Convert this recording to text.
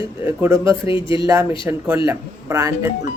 കുടുംബശ്രീ ജില്ലാ മിഷൻ കൊല്ലം ബ്രാൻഡഡ്.